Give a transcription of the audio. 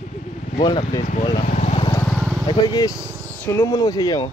बोलना प्लीज, बोलना। ꯑꯩꯈꯣꯏꯒꯤ ꯁꯨꯅꯨ ꯃꯨꯅꯨꯁꯦ ꯌꯦꯡꯉꯣ।